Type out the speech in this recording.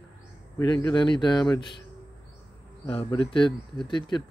We didn't get any damage, but it did get